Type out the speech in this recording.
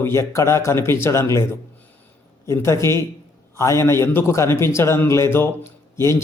ఎక్కడా కనిపించడం లేదు. ఇంతకీ ఆయన ఎందుకు కనిపించడం లేదో, ఏం